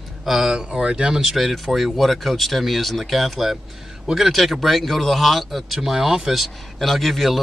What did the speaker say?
Or I demonstrated for you what a code STEMI is in the cath lab. We're going to take a break and go to my office, and I'll give you a little.